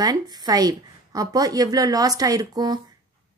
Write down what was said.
5. அப்போ எவ்வளோ லாஸ்ட் ஆயிருக்கும்?